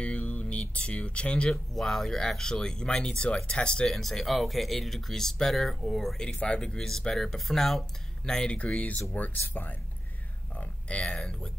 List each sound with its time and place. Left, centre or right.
0.0 s a sound: left
1.5 s speech: centre
3.9 s speech: centre
6.1 s speech: centre
8.5 s speech: left
9.5 s speech: left
10.5 s a sound: left
11.1 s speech: centre